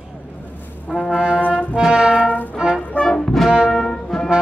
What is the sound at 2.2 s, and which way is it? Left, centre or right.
Music, left.